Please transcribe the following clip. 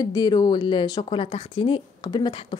ديروا ال chocolat à tartiner قبل ما تحطوا.